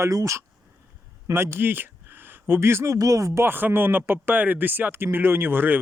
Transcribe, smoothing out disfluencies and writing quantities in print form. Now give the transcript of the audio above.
Калюж, Надій. В об'їзну було вбахано на папері десятки мільйонів гривень.